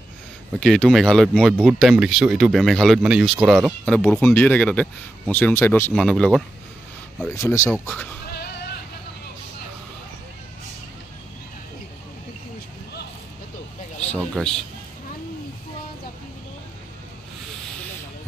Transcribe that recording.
বাকী এইটো মেঘালয়ত মই বহুত টাইম দেখিছোঁ, এইটো মেঘালয়ত মানে ইউজ কৰা আৰু মানে বৰষুণ দিয়ে থাকে তাতে মৌচিনৰাম ছাইডৰ মানুহবিলাকৰ। আৰু এইফালে চাওক, চাওক গাইছ।